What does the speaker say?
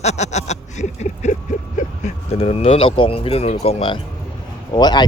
เดี๋ยวนู้นเอากรงพี่นุ่นเอากรงมา โอ้ยอาย